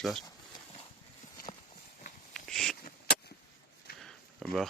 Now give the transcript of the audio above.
Bak.